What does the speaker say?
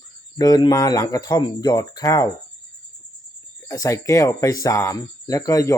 เดินมาหลังกระท่อมหยอดข้าว ใส่แก้วไปสามแล้วก็หยอด